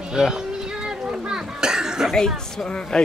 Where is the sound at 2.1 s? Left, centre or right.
Centre.